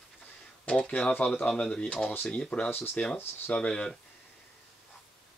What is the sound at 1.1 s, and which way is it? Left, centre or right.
Speech, left.